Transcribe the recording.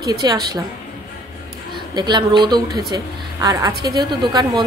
কেচে আসলাম, দেখলাম রোদও উঠেছে। আর আজকে যেহেতু দোকান বন্ধ।